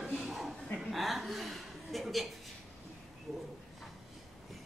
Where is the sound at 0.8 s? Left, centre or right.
Centre.